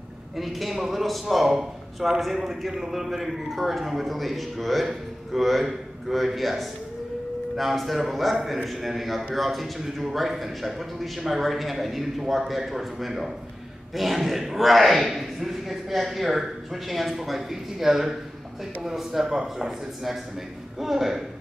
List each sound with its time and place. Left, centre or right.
0.4 s a man's voice: centre